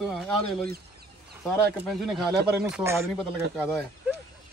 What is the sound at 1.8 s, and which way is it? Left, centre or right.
A man's voice, centre.